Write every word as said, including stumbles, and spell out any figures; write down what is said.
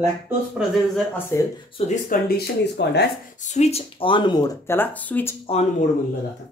Lactose presence जर असेल, so this condition is called as switch on mode. त्याला switch on mode म्हणलं जातं.